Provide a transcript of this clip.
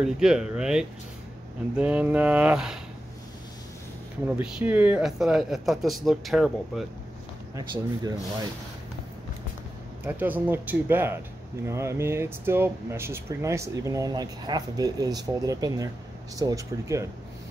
Pretty good, right? And then coming over here, I thought this looked terrible, but actually, let me get in light. That doesn't look too bad. You know, I mean, it still meshes pretty nicely, even though like half of it is folded up in there. Still looks pretty good.